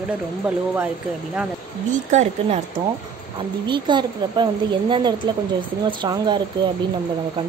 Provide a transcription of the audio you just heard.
விட ரொம்ப லோவாக இருக்குது அப்படின்னா அந்த வீக்காக இருக்குதுன்னு அர்த்தம். அந்த வீக்காக இருக்கிறப்ப வந்து எந்தெந்த இடத்துல கொஞ்சம் சிக்னல் ஸ்ட்ராங்காக இருக்குது அப்படின்னு நம்ம.